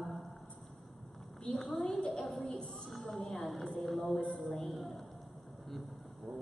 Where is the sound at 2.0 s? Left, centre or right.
Left.